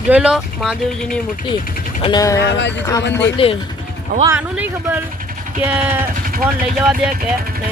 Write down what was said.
જોઈ લો મહાદેવજીની મૂર્તિ અને આ મંદિર. હવે આનું નહીં ખબર કે ફોન લઈ જવા દે કે નહીં.